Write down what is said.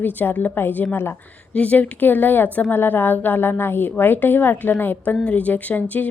विचारलं पाहिजे मला. रिजेक्ट केलं याचा मला राग आला नाही, वाईटही वाटलं नाही, पण रिजेक्शनची.